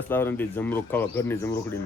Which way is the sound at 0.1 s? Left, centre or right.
Centre.